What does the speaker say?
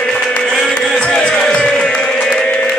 Hey, guys, guys, guys.